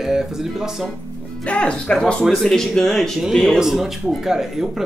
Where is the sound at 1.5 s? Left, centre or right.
Left.